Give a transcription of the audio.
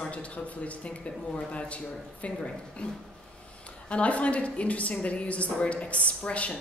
Started hopefully to think a bit more about your fingering. And I find it interesting that he uses the word expression.